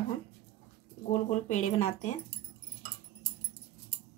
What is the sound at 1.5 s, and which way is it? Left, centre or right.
Speech, left.